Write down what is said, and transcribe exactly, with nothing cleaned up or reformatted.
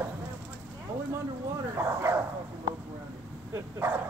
Pull him underwater and put the fucking rope around him.